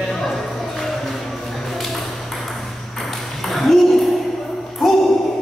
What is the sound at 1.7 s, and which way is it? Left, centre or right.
Ping, centre.